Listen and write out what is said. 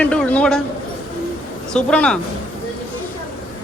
ഉണ്ട് ഉഴുന്നുവട സൂപ്പറാണോ?